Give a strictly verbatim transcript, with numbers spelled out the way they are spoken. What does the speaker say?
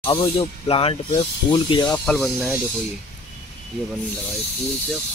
अब जो प्लांट पे फूल की जगह फल बनना है, देखो ये ये बनने लगा, ये फूल से।